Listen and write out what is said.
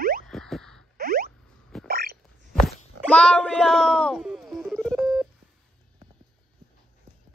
Mario!